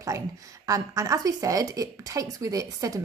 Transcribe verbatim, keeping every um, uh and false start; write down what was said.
Um, and as we said, it takes with it sediment.